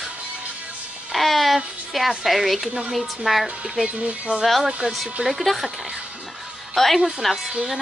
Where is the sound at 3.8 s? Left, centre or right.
Right.